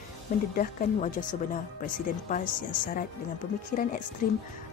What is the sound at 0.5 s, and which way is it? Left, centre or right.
Speech, left.